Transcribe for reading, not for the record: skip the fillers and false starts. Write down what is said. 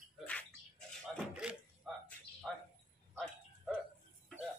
ไป ไป ไป ไป เออ เออ